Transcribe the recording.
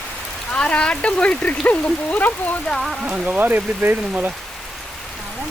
ஆறாட்டம் போயிட்டு இருக்கு. அங்க பூரா போகுது. அங்கே வாரம் எப்படி பெய்யுது மழை.